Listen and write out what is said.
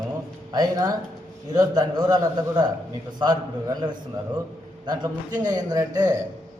అయినా ఈరోజు దాని వివరాలంతా కూడా మీకు సార్ ఇప్పుడు వెల్లడిస్తున్నారు. దాంట్లో ముఖ్యంగా ఏంటంటే,